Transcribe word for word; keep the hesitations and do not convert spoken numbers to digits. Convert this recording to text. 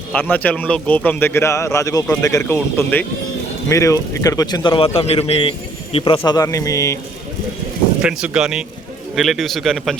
అరుణాచలంలో గోపురం దగ్గర, రాజగోపురం దగ్గరకు ఉంటుంది. మీరు ఇక్కడికి వచ్చిన తర్వాత మీరు మీ ఈ ప్రసాదాన్ని మీ ఫ్రెండ్స్కి కానీ రిలేటివ్స్కి కానీ పంచు.